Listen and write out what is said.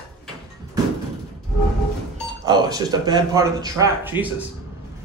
Oh, it's just a bad part of the track. Jesus.